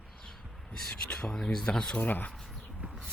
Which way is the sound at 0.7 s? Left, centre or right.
Centre.